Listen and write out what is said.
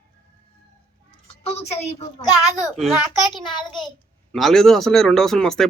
కాదు, మా అక్కకి నాలుగే. నాలుగైదు అసలే రెండు అవసరం మస్తు.